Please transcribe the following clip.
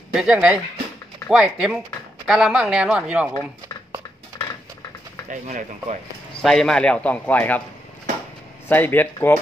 เป็นจังได ก้อยเต็มกะละมังแน่นอนพี่น้องผม ใส่มาแล้วต้องก้อย ใส่มาแล้วต้องก้อยครับ ใส่เบ็ดกบ